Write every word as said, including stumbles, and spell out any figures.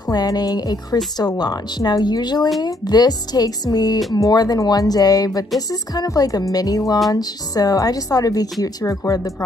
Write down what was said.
Planning a crystal launch. Now, usually this takes me more than one day, but this is kind of like a mini launch, so I just thought it'd be cute to record the process.